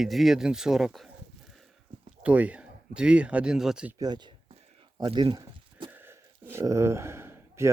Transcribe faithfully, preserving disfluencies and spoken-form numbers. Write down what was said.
Дві один сорок, той дві один двадцять п'ять, один е,